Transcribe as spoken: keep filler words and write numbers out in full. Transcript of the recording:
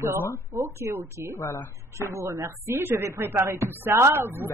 Besoin. Ok, ok. Voilà. Je vous remercie. Je vais préparer tout ça. Vous.